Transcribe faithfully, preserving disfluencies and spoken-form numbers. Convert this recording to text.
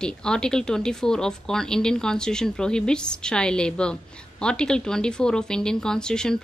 Article twenty-four of Con- Indian Constitution prohibits child labor. Article twenty-four of Indian Constitution.